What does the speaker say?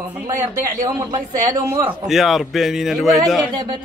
الله يرضي عليهم والله يسهل أمورهم. يا ربي امين. الوالدة. دابا.